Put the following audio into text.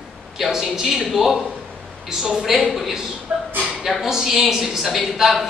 Que é o sentir dor e sofrer por isso, e a consciência de saber que está